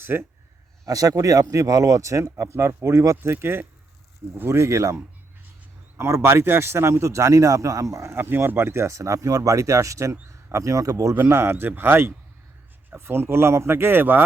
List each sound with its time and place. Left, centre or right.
0.0 s speech: right
1.5 s speech: right
2.4 s speech: right
3.3 s speech: right
4.4 s speech: right
6.0 s speech: right
6.3 s speech: right
8.1 s speech: right
11.3 s speech: right